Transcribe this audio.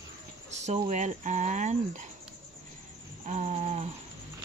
So well and